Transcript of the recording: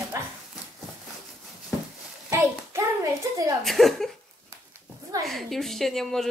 Ej, Karmel, co ty robisz? Już się nie może.